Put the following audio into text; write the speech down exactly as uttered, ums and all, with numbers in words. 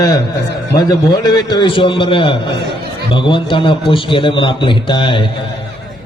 मज बोलवितो विश्वंभर. भगवंतानं पुश केलं म्हणून आपण हित आहे.